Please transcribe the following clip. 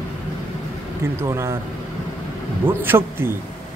কিন্তু ওনার বোধশক্তি।